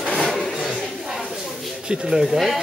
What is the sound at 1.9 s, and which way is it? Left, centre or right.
Speech, centre.